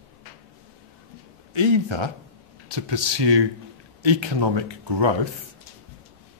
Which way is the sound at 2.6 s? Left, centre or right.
Right.